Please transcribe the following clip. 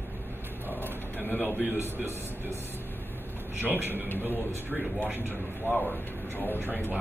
And then there'll be this junction in the middle of the street of Washington and Flower, which all the trains will